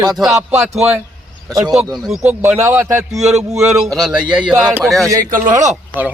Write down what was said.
તાપા થાય અને કોક બનાવવા થાય તુવેરો બુવેરો. અરે લઈ આવીએ, હેડો, તાર કોક પડ્યા લઈ કરી લો, હેડો. હેડો.